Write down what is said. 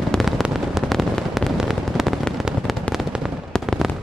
(no speech)